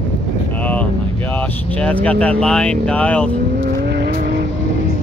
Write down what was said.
Oh my gosh, Chad's got that line dialed.